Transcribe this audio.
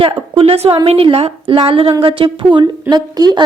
कुलस्वामिनीला लाल रंगाचे फूल नक्की.